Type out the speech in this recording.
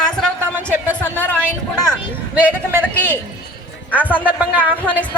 హాజరవుతామని చెప్పేసి అన్నారు. ఆయన కూడా వేదిక మీదకి ఆ సందర్భంగా ఆహ్వానిస్తారు.